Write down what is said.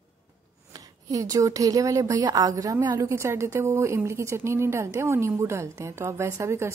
ये जो ठेले वाले भैया आगरा में आलू की चाट देते हैं वो इमली की चटनी नहीं डालते, वो नींबू डालते हैं, तो आप वैसा भी कर।